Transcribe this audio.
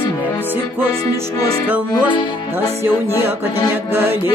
Meksikos miškuos kalnuos, tas jau niekad negalės.